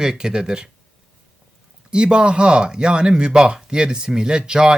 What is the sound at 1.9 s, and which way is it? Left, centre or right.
Speech, right.